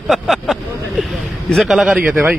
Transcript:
इसे कलाकारी कहते हैं भाई।